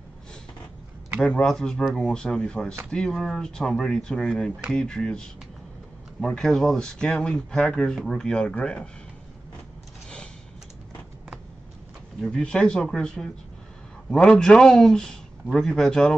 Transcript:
Ben Roethlisberger, 175 Steelers. Tom Brady, 299 Patriots. Marquez Valdes-Scantling, Packers, rookie autograph. If you say so, Chris Fitz. Ronald Jones, rookie patch auto.